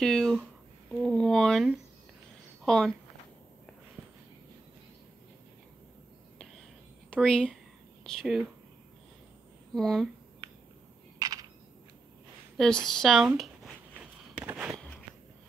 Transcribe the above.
2, 1. Hold on. 3, 2, 1. There's the sound.